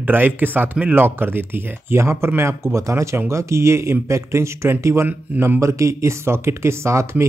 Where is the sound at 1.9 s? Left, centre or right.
Right.